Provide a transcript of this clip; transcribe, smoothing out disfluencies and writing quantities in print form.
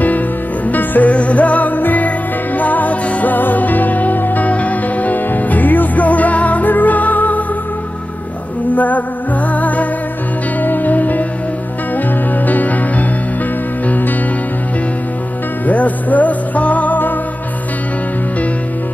Into the midnight sun, wheels go round and round on my mind. Restless hearts.